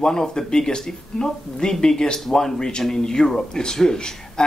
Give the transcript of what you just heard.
One of the biggest, if not the biggest wine region in Europe. It's huge.